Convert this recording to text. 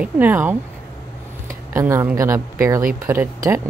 Now, and then I'm going to barely put a dent.